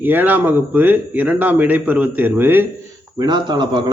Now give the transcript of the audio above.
ஏழாம் வகுப்பு இரண்டாம் இடைப்பருவத் தேர்வு வினாத்தாளை பார்க்கலாம்.